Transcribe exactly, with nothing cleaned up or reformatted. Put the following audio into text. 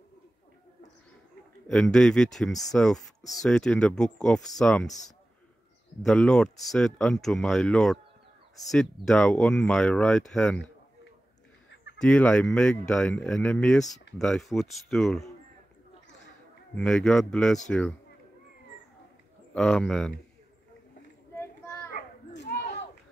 And David himself said in the book of Psalms, The Lord said unto my Lord, Sit thou on my right hand, till I make thine enemies thy footstool. May God bless you. Amen.